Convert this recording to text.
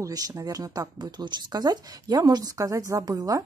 Туловище, наверное, так будет лучше сказать, я, можно сказать, забыла.